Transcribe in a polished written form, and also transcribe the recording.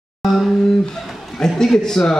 I think it's.